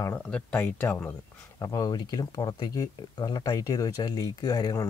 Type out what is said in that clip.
അത് ടൈറ്റ് ആവുന്നത്. അപ്പോൾ ഒരിക്കലും പുറത്തേക്ക് നല്ല ടൈറ്റ് ചെയ്ത് വെച്ചാൽ ലീക്ക് കാര്യങ്ങൾ.